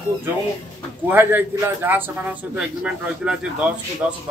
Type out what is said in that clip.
ଯେଉଁ କୁହାଯାଇଥିଲା, ଯାହା ସେମାନଙ୍କ ସହିତ ଏଗ୍ରିମେଣ୍ଟ ରହିଥିଲା ଯେ 10କୁ 10।